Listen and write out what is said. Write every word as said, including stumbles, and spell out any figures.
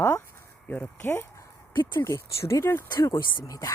이렇게 비틀기 주리를 틀고 있습니다.